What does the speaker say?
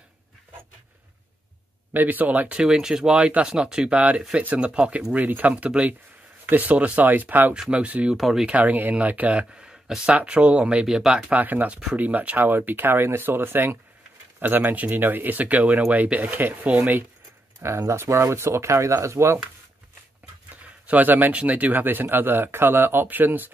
Maybe sort of like 2 inches wide. That's not too bad. It fits in the pocket really comfortably. This sort of size pouch, most of you would probably be carrying it in like a satchel or maybe a backpack, and that's pretty much how I'd be carrying this sort of thing. As I mentioned, you know, it's a going away bit of kit for me, and that's where I would sort of carry that as well. So as I mentioned, they do have this in other colour options.